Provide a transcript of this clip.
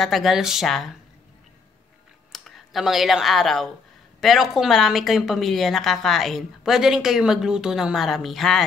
Tatagal siya ng mga ilang araw. Pero kung marami kayong pamilya na kakain, pwede rin kayo magluto ng maramihan.